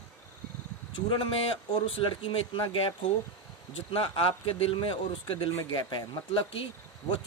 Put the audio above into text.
चूर्ण में और उस लड़की में इतना गैप हो जितना आपके दिल में और उसके दिल में गैप है। मतलब कि वो।